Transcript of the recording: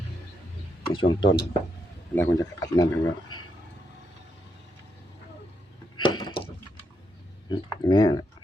ในช่วงต้น แล้วคุณจะอัดแน่นแล้ว ตรงนี้